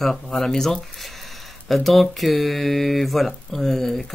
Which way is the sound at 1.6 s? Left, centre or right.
Centre.